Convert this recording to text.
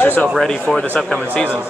Yourself ready for this upcoming season.